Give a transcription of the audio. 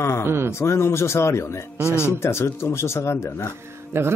その辺の面白さはあるよね。写真ってのはそういう面白さがあるんだよな。だから。